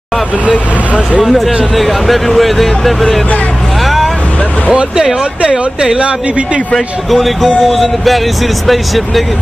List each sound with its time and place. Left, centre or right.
0.5 s speech: right
1.2 s speech: centre
3.8 s vehicle: centre
5.9 s speech: right
7.1 s speech: centre